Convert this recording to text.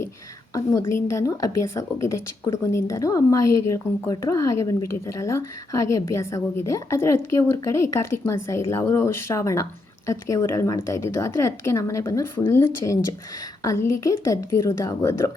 ಅದು ಮೊದಲಿಂದನೂ ಅಭ್ಯಾಸ ಹೋಗಿದೆ, ಚಿಕ್ಕ ಹುಡುಗನಿಂದನೂ ಅಮ್ಮ ಹೇಗೆ ಹೇಳ್ಕೊಂಡು ಕೊಟ್ಟರು ಹಾಗೆ ಬಂದುಬಿಟ್ಟಿದ್ದಾರಲ್ಲ, ಹಾಗೆ ಅಭ್ಯಾಸ ಆಗೋಗಿದೆ. ಆದರೆ ಅತ್ತಿಗೆ ಊರ ಕಡೆ ಈ ಕಾರ್ತಿಕ ಮಾಸ ಇಲ್ಲ, ಅವರು ಶ್ರಾವಣ ಅತ್ತಿಗೆ ಊರಲ್ಲಿ ಮಾಡ್ತಾಯಿದ್ದಿದ್ದು. ಆದರೆ ಅತ್ತಿಗೆ ನಮ್ಮನೆಗೆ ಬಂದಮೇಲೆ ಫುಲ್ ಚೇಂಜ್, ಅಲ್ಲಿಗೆ ತದ್ವಿರುದ್ಧ ಆಗೋದ್ರು.